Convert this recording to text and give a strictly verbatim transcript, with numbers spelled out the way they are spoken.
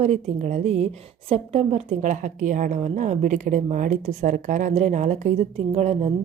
ತಿಂಗಳಲ್ಲಿ ಸೆಪ್ಟೆಂಬರ್ ತಿಂಗಳ ಅಕ್ಕಿಯ ಹಣವನ್ನು ಬಿಡುಗಡೆ ಮಾಡಿತ್ತು ಸರ್ಕಾರ. ಅಂದರೆ ನಾಲ್ಕೈದು ತಿಂಗಳ ನಂತರ.